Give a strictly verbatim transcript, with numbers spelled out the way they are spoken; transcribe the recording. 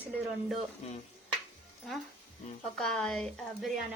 రెండు, ఉమ్, ఆ, ఒక బిర్యానీ.